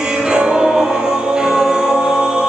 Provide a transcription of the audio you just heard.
Mo.